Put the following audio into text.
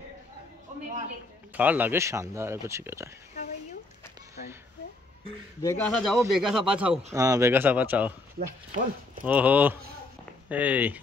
Car लागे शानदार है, कुछ कहता है। How are you? बेगा सा जाओ, बेगा सा पाछा आओ। हाँ, बेगा सा पाछा आओ। ले, खोल। ओहो। ए।